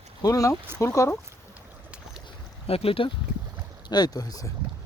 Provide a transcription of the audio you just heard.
ফুল নাও, ফুল করো 1 লিটার। এই তো হয়েছে।